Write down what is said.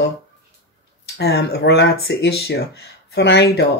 Relatie issue. Vrijdag.